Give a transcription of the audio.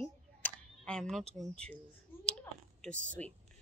I am not going to sweep.